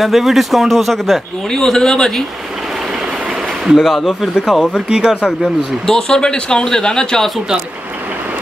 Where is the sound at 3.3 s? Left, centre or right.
Centre.